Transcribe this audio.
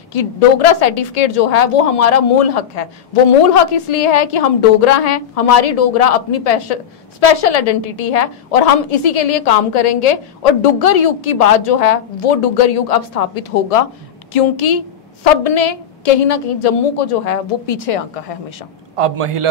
कि डोगरा सर्टिफिकेट जो है वो हमारा मूल हक है। वो मूल हक इसलिए है कि हम डोगरा हैं, हमारी डोगरा अपनी स्पेशल आइडेंटिटी है और हम इसी के लिए काम करेंगे। और डुग्गर युग की बात जो है वो डुग्गर युग अब स्थापित होगा, क्योंकि सबने कहीं ना कहीं जम्मू को जो है वो पीछे आंका है हमेशा। अब महिला।